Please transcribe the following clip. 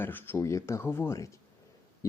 Чує та говорить.